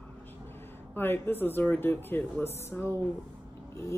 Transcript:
Like, this Azura dip kit was so